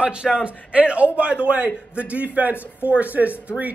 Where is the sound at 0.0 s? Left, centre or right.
Right.